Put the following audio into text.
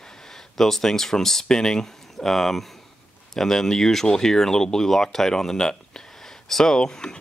those things from spinning. And then the usual here and a little blue Loctite on the nut. So